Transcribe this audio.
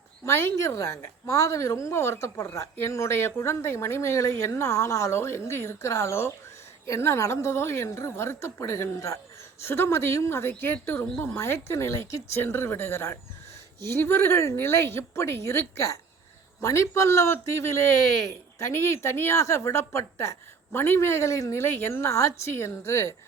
மயங்கிடுறாங்க. மாதவி ரொம்ப வருத்தப்படுறா. என்னுடைய குழந்தை மணிமேகலை என்ன ஆனாலோ, எங்கு இருக்கிறாளோ, என்ன நடந்ததோ என்று வருத்தப்படுகின்றாள். சுதமதியும் அதை கேட்டு ரொம்ப மயக்க நிலைக்கு சென்று விடுகிறாள். இவர்கள் நிலை இப்படி இருக்க மணிப்பல்லவ தீவிலே தனியாக விடப்பட்ட மணிமேகலையின் நிலை என்ன ஆச்சு என்று.